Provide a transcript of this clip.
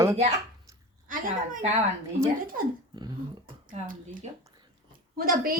ખાવાનું દઈ જા. ખાવાનું દઈ ગયો. હું તો.